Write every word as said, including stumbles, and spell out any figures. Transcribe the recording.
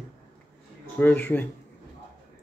Fresh.